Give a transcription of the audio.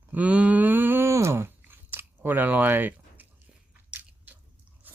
โคตรอร่อย